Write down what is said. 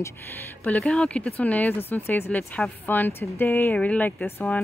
But look at how cute this one is. This one says, let's have fun today. I really like this one.